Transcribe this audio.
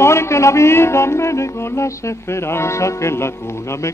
Porque la vida me negó las esperanzas que en la cuna me